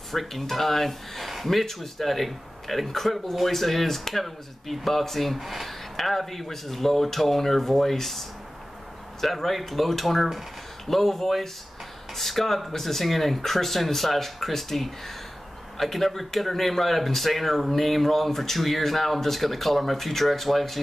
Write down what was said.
Freaking time. Mitch was that incredible voice of his. Kevin was his beatboxing. Abby was his low toner voice. Is that right? Low toner, low voice. Scott was the singing, and Kristen slash Christy. I can never get her name right. I've been saying her name wrong for 2 years now. I'm just going to call her my future ex-wife.